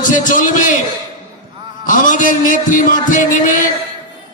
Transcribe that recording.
চলবে। আমাদের নেত্রী মাঠে নেমে।